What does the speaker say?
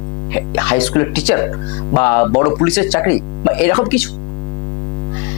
High স্কুলের teacher বা বড় পুলিশের চাকরি বা এরকম কিছু?